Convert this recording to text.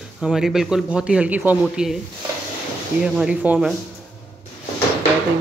हमारी बिल्कुल बहुत ही हल्की फॉर्म होती है, ये हमारी फॉर्म है।